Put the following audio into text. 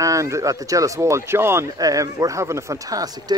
And at the Jealous Wall, John, we're having a fantastic day.